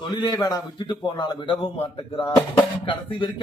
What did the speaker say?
தொழிலே வேணாம் விட்டுட்டு போனாலும் விடவும் மாட்டேங்கிறான். கடைசி வரைக்கும்.